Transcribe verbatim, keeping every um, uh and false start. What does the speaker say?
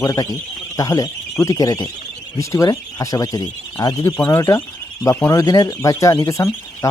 করে থাকি, তাহলে প্রতি ক্যারেটে বিশটি করে হাঁসের বাচ্চা দিই। আর যদি পনেরোটা বা পনেরো দিনের বাচ্চা নিতে চান।